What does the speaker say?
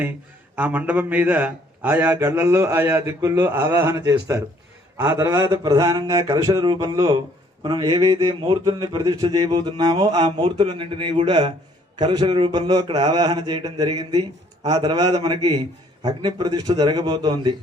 ఆ మండపం మీద ఆయా గళ్ళల్లో ఆయా దిక్కుల్లో ఆవాహన చేస్తారు. ఆ తర్వాత ప్రధానంగా కలశల రూపంలో మనం ఏవైతే మూర్తుల్ని ప్రతిష్ఠ చేయబోతున్నామో ఆ మూర్తులన్నింటినీ కూడా కలశల రూపంలో అక్కడ ఆవాహన చేయడం జరిగింది. ఆ తర్వాత మనకి అగ్ని ప్రతిష్ఠ జరగబోతోంది.